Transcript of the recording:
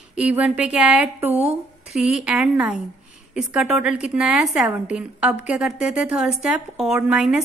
Even पे क्या है 2, 3 एंड 9, इसका टोटल कितना है 17। अब क्या करते थे third step, odd minus.